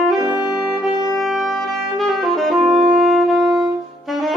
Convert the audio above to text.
(no speech)